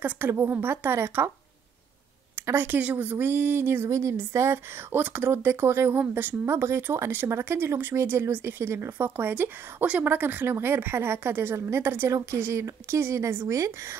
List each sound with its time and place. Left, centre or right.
0.0 s speech: right
2.3 s speech: right
4.9 s speech: right
12.1 s speech: right
13.5 s speech: right